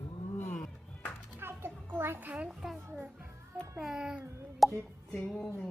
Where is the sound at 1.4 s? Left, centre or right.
Right.